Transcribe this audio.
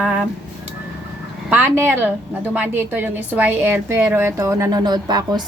Panel na dumaan dito yung SYL, pero ito nanonood pa ako.